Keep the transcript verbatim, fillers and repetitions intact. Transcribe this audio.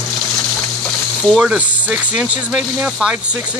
Four to six inches maybe now, five to six.